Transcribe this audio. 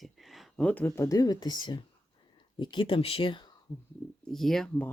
От ви подивитеся, які там ще є.